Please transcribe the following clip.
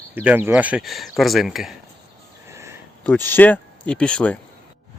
Йдемо до нашої корзинки. Тут ще і пішли.